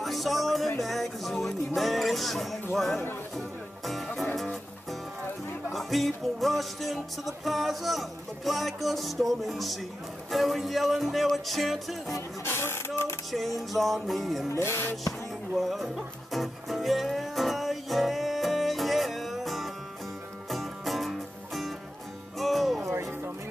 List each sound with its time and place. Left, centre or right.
0.0 s music: centre
5.7 s music: centre
12.4 s music: left
13.6 s music: centre
14.5 s music: left
15.5 s music: centre
22.8 s music: right